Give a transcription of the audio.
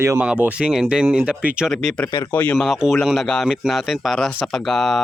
Mga bossing. And then in the future, i-prepare ko yung mga kulang na gamit natin para sa pag